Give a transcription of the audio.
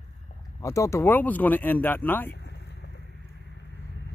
I thought the world was going to end that night.